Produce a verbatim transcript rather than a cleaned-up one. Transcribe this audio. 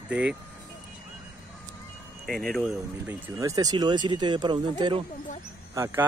De enero de dos mil veintiuno. Este sí lo es City T V para el mundo entero. Acá.